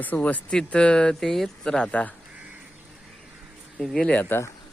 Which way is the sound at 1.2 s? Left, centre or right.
Centre.